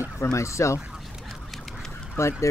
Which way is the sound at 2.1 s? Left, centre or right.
Left.